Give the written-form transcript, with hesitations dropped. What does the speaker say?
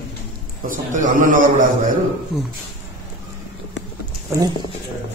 सप्तरी हनुमान नगरबाट आएको भाइहरू। अनि?